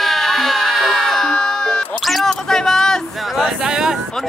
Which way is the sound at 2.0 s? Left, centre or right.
Centre.